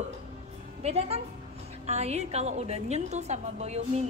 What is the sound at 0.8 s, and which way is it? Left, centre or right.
A woman's voice, right.